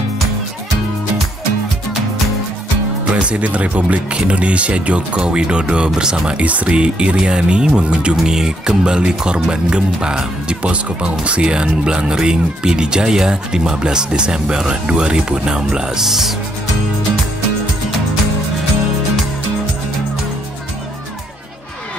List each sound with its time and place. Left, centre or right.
3.1 s speech: right
6.4 s speech: right
8.3 s speech: centre